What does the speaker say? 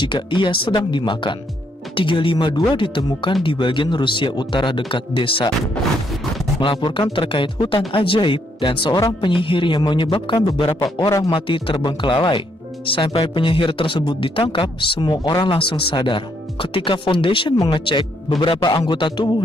Jika ia sedang dimakan. 352 ditemukan di bagian Rusia Utara dekat desa. Melaporkan terkait hutan ajaib dan seorang penyihir yang menyebabkan beberapa orang mati terbengkelai. Sampai penyihir tersebut ditangkap, semua orang langsung sadar. Ketika Foundation mengecek beberapa anggota tubuh.